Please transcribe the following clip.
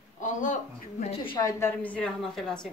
Allah bütün şəhidlərimizi rəhmət eləsin.